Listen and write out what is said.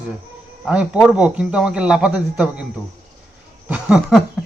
আমি পরবো, কিন্তু আমাকে লাফাতে দিতে হবে কিন্তু।